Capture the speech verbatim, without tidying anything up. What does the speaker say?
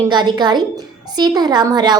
అధికారి సీతారామారావు.